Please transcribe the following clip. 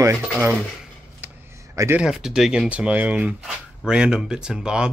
Anyway, I did have to dig into my own random bits and bobs.